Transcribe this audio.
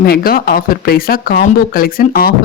Mega offer பிரைஸா combo collection offer.